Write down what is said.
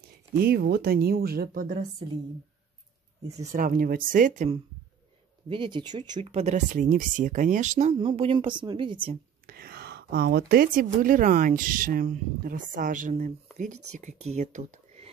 И вот они уже подросли. Если сравнивать с этим, видите, чуть-чуть подросли. Не все, конечно, но будем посмотреть, видите. А вот эти были раньше рассажены. Видите, какие тут.